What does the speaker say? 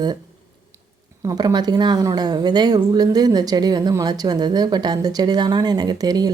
அப்புறம் பார்த்திங்கன்னா அதனோட விதை உளுந்து இந்த செடி வந்து முளைச்சி வந்தது. பட் அந்த செடி தானான்னு எனக்கு தெரியல.